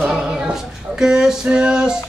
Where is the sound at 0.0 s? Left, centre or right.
Centre.